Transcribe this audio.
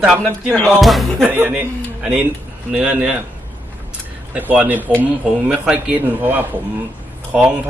ทำน้ำจิ้มรอ อันนี้เนื้อ แต่ก่อนเนี่ยผมไม่ค่อยกิน เพราะว่าผมท้อง